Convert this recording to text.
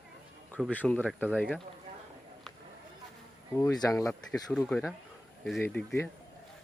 খুবই সুন্দর একটা জায়গা। ওই জানলার থেকে শুরু কইরা এই যে এই দিক দিয়ে।